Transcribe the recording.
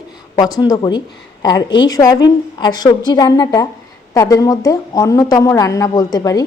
পছন্দ করি। আর এই সয়াবিন আর সবজি রান্নাটা তাদের মধ্যে অন্যতম রান্না বলতে পারি।